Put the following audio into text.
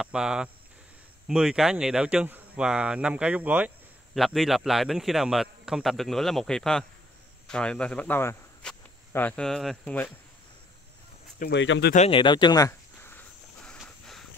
Tập 10 cái nhảy đảo chân và 5 cái rút gối, lặp đi lặp lại đến khi nào mệt không tập được nữa là một hiệp ha. Rồi chúng ta sẽ bắt đầu nè. Rồi chuẩn bị trong tư thế nhảy đảo chân nè.